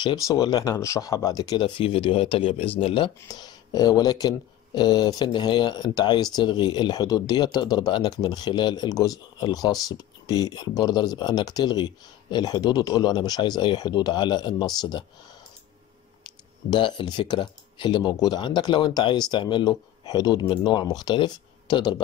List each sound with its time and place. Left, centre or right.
0.0 s speech: centre
16.3 s speech: centre